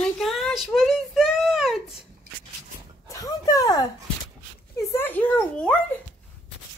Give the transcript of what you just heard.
My gosh, what is that? Tonka, is that your award?